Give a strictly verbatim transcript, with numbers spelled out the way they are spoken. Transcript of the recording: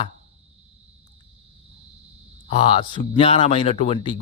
ఆ సుజ్ఞానమైనటువంటి.